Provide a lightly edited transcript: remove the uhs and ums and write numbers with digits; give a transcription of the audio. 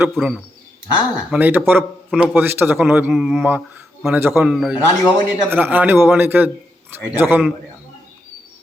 পুরনো। হ্যাঁ। মানে এটা পরে পুনঃপ্রতিষ্ঠা যখন ওই মা, মানে যখন ওই রানী ভবানী এটা রানী ভবানীকে যখন এটা একেবারে।